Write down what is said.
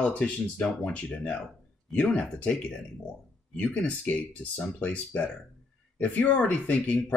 Politicians don't want you to know. You don't have to take it anymore. You can escape to someplace better. If you're already thinking